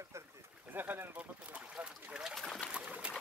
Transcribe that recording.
زين خلينا نضبط لك.